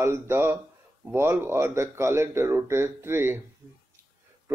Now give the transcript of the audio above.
The valve are the called rotatory.